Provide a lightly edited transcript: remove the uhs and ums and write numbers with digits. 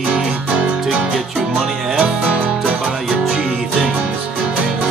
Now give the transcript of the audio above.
To get you money, F to buy you G things.